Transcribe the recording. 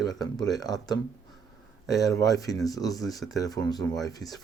Bakın, buraya attım. Eğer Wi-Fi'niz hızlıysa, telefonunuzun Wi-Fi'si.